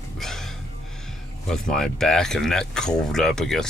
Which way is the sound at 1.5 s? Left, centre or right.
Centre.